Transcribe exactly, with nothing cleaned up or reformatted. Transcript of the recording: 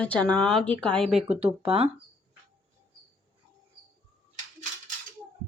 ಚೆನ್ನಾಗಿ ಕಾಯಬೇಕು ತುಪ್ಪ.